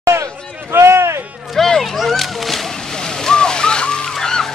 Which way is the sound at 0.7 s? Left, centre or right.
Right.